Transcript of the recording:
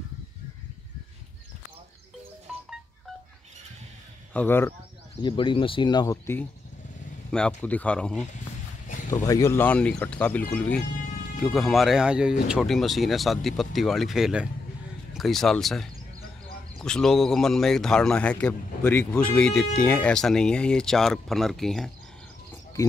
अगर ये बड़ी मशीन ना होती, मैं आपको दिखा रहा हूँ, तो भाइयों लान नहीं कटता बिल्कुल भी, क्योंकि हमारे यहाँ जो ये छोटी मशीन है सादी पत्ती वाली फेल है कई साल से। कुछ लोगों को मन में एक धारणा है कि बारीक भूस वही देती हैं, ऐसा नहीं है। ये 4 फनर की हैं।